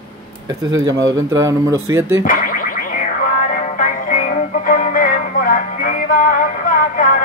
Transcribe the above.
Este es el llamador de entrada número 7. 45 conmemorativa.